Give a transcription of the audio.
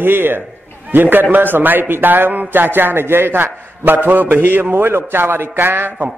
យើងគិតមើលសម័យពីដើម ចាស់ចាស់និយាយថា បើធ្វើពហិមួយ លោកចៅអធិការ